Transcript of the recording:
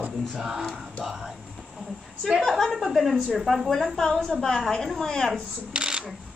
Dun sa bahay. Okay. Sir, paano pag ganun, sir? Pag walang tao sa bahay, anong mangyayari sa subpoena, sir?